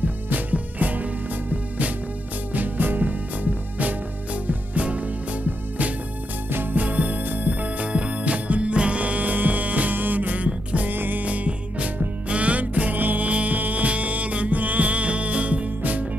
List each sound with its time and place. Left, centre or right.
0.0 s music: right
6.5 s music: right
6.8 s music: right
10.9 s music: right
11.2 s music: right